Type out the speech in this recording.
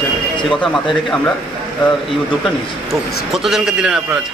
সে কথা মাথায় রেখে আমরা এই উদ্যোগটা নিয়েছি। তো কতজনকে দিলেন আপনারা?